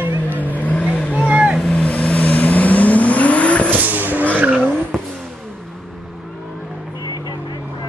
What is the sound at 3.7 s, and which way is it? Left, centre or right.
Vehicle, right.